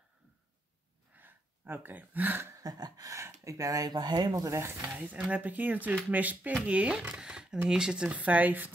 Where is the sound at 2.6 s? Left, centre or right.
Right.